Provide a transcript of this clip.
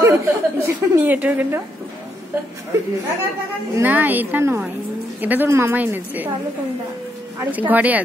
নিয়ে এটা। না, এটা নয়, এটা তোর মামা এনেছে। তাহলে কোনটা? ঘরে।